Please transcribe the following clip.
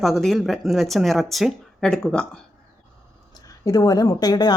പകുതിയിൽ വെച്ച് നിറച്ച് എടുക്കുക. ഇതുപോലെ മുട്ടയുടെ.